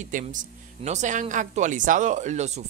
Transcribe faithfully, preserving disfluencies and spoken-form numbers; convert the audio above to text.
Ítems no se han actualizado lo suficiente.